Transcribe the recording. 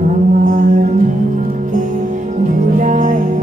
আমার মনকে ভুলায়।